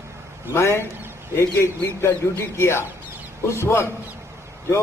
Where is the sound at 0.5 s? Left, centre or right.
Left.